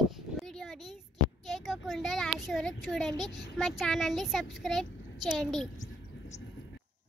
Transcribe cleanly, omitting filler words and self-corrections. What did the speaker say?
వీడియోని స్కిప్ చేయకుండా లాస్ట్ వరకు చూడండి. మా ఛానల్ని సబ్స్క్రైబ్ చేయండి.